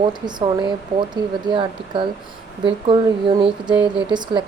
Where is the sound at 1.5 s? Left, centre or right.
Centre.